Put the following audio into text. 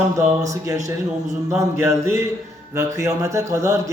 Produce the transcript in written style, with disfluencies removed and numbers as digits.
Davası gençlerin omuzundan geldi ve kıyamete kadar.